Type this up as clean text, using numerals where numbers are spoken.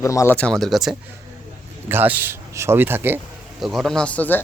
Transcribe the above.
মাল আছে আমাদের কাছে, ঘাস সবই থাকে। তো ঘটনা হচ্ছে যে।